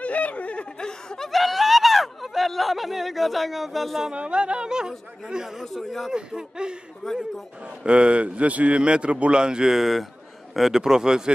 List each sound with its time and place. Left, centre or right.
0.0 s snicker: left; by 1.3 s centre
1.3 s a sound: centre
4.0 s speech: right; by 6.1 s centre
6.1 s speech: centre
7.8 s a man's voice: right